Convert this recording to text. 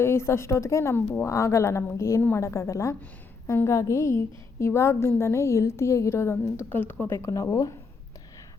ಅಷ್ಟೊತ್ತಿಗೆ ನಮ್ಗೆ ಆಗೋಲ್ಲ, ನಮ್ಗೆ ಏನೂ ಮಾಡೋಕ್ಕಾಗಲ್ಲ. ಹಾಗಾಗಿ ಇವಾಗಲಿಂದನೇ ಎಲ್ತಿಯಾಗಿರೋದೊಂದು ಕಲ್ತ್ಕೋಬೇಕು ನಾವು.